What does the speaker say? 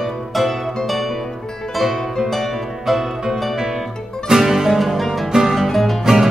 (no speech)